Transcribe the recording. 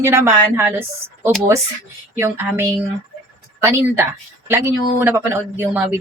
Nyo naman, halos ubos yung aming paninda. Lagi nyo napapanood yung mga video.